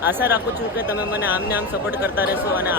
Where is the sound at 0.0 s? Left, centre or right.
Centre.